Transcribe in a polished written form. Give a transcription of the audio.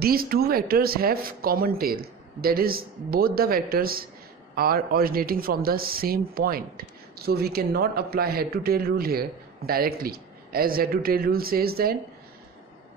These two vectors have common tail, that is, both the vectors are originating from the same point. So we cannot apply head to tail rule here directly, as head to tail rule says that